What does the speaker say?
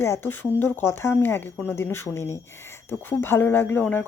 এত সুন্দর কথা আমি আগে কোনো দিনও শুনিনি। তো খুব ভালো লাগলো ওনার।